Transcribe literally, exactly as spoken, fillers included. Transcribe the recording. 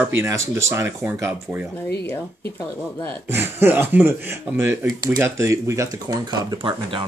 And ask him to sign a corn cob for you. There you go. He'd probably love that. I'm gonna, I'm gonna. We got the we got the corn cob department down.